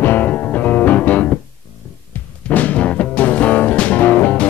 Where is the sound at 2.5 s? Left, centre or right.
Left.